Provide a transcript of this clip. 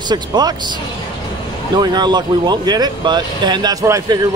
$6. Knowing our luck, we won't get it, and that's what I figured.